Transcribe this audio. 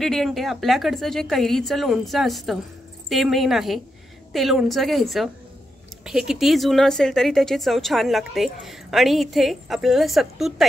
Ingredient आहे आपल्याकडचं जे कैरीचं लोणचं असतं ते मेन आहे. ते लोणचं घ्यायचं. हे कितीही जुनं असेल तरी त्याची चव छान लागते. आणि इथे आपल्याला सत्तू.